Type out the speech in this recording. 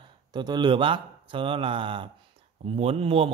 Tôi lừa bác, sau đó là muốn mua.